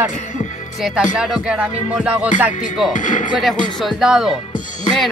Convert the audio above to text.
Si está claro que ahora mismo lo hago táctico, tú eres un soldado menos.